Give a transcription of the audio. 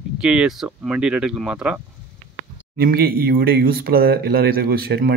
KS ಮಂಡಿ ರೇಟ್ಗಳು ಮಾತ್ರ. ನಿಮಗೆ ಈ ವಿಡಿಯೋ ಯೂಸ್ಫುಲ್ ಆದ ಎಲ್ಲ ರೈತರಿಗೂ ಶೇರ್ ಮಾಡಿ.